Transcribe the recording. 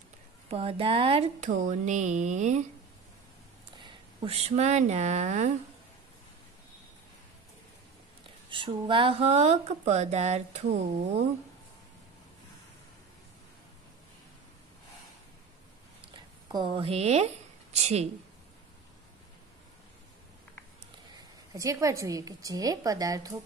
પદાર્થોને ઉષ્માના સુવાહક પદાર્થો કહે છે. હજી એકવાર જોઈએ કે જે પદાર્થો